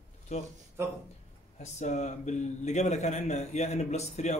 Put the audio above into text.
دكتور. تفضل. هسه باللي قبلها كان عندنا يا n plus 3 أو.